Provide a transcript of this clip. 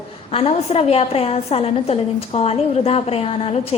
అనవసర వ్యయప్రయాసాలను తొలగించుకోవాలి. వృధా ప్రయాణాలు.